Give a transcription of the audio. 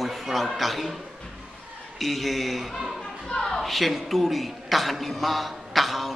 Mo e folau tahi ʻi he senituli 15, 16.